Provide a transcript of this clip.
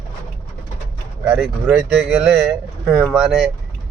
গাড়ি ঘুরাইতে গেলে মানে।